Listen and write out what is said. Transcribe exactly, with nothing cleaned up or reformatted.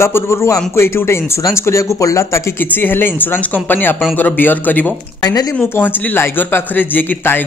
ତା ପୂର୍ବରୁ ଆମକୁ ଏଇଠି ଗୋଟେ ଇନ୍ସୁରାନ୍ସ କରିବାକୁ ପଡ଼ିଲା, ତାକି କିଛି ହେଲେ ଇନ୍ସୁରାନ୍ସ କମ୍ପାନୀ ଆପଣଙ୍କର ବିୟର କରିବ। ଫାଇନାଲି ମୁଁ ପହଞ୍ଚିଲି ଲାଇଗର ପାଖରେ, ଯିଏକି ଟାଇଗର।